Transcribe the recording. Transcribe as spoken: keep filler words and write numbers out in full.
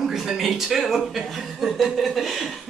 Younger than me too. Yeah.